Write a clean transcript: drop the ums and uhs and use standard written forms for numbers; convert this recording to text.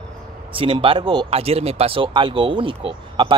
Sin embargo, ayer me pasó algo único.